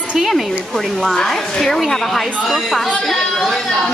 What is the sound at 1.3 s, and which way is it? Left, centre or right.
A woman's voice, centre.